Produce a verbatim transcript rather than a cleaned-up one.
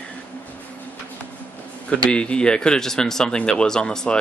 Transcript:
Could be, yeah, it could have just been something that was on the slide.